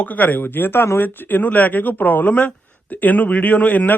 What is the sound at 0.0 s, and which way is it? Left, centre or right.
Speech, left.